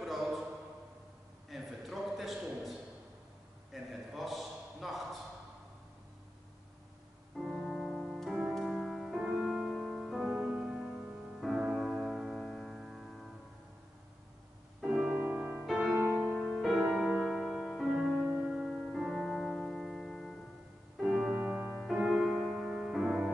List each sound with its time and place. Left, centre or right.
0.0 s a sound: centre
1.5 s a sound: centre
3.7 s a sound: centre
7.3 s music: centre
10.2 s music: centre
14.8 s music: centre
16.3 s music: centre
18.1 s music: right
18.4 s music: centre
21.1 s music: centre
21.7 s music: centre